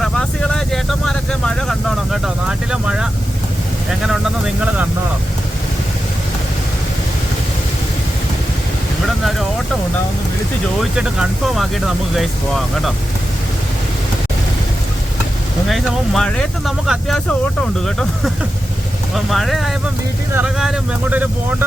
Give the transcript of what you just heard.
പ്രവാസികളെ ചേട്ടന്മാരൊക്കെ മഴ കണ്ടോണം കേട്ടോ. നാട്ടിലെ മഴ എങ്ങനെ ഉണ്ടെന്ന് നിങ്ങൾ കണ്ടോണം. ഇവിടെ നിന്ന് ഒരു ഓട്ടം ഉണ്ടാവുന്ന വിളിച്ച് ചോദിച്ചിട്ട് കൺഫേം ആക്കിയിട്ട് നമുക്ക് ഗൈസ് പോവാം കേട്ടോ. അപ്പം ഗൈസ്, അപ്പം മഴയത്ത് നമുക്ക് അത്യാവശ്യം ഓട്ടം ഉണ്ട് കേട്ടോ. അപ്പം മഴയായപ്പം വീട്ടിൽ നിന്ന് ഇറങ്ങാനും എങ്ങോട്ടേലും പോകേണ്ട.